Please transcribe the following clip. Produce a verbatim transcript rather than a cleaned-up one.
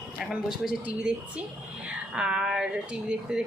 এখন বসে বসে টিভি দেখছি, আর টিভি দেখতে দেখতে।